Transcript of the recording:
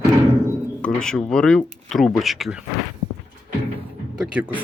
Коротше, варив трубочки. Такі.